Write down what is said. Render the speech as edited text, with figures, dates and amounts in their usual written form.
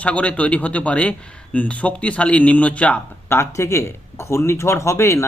সাগরে তৈরি হতে পারে শক্তিশালী নিম্নচাপ, তার থেকে ঘূর্ণিঝড় হবে না।